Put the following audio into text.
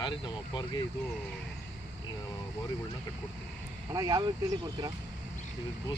ನಮ್ಮ ಅಪ್ಪವ್ರಿಗೆ ಇದು ಹೋರಿಗಳ್ನ ಕಟ್ಕೊಡ್ತೀವಿ. ಅಣ್ಣ, ಯಾವ ತಿಂಡಿ ಕೊಡ್ತೀರಾ? ಇದು.